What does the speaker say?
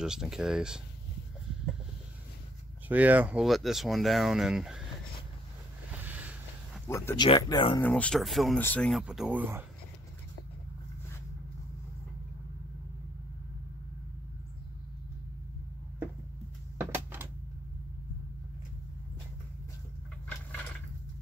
Just in case. So yeah, we'll let this one down and let the jack down, and then we'll start filling this thing up with the oil.